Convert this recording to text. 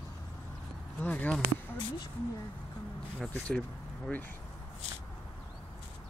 Tak ano. Ale blíž k mně, kamera. Já to chci, víš.